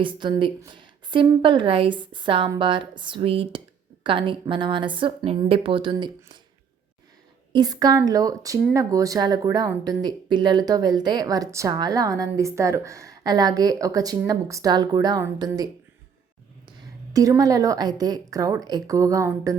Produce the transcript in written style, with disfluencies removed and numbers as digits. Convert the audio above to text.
ఇస్తుంది. Simple rice, sambar, sweet, కానీ మన మనసు నిండిపోతుంది. ఇస్కాన్లో చిన్న గోశాల కూడా ఉంటుంది. పిల్లలతో వెళ్తే వారు చాలా ఆనందిస్తారు. అలాగే ఒక చిన్న బుక్ స్టాల్ కూడా ఉంటుంది. తిరుమలలో అయితే క్రౌడ్ ఎక్కువగా ఉంటుంది.